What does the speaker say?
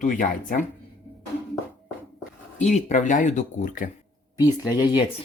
Яйця і відправляю до курки. Після яєць.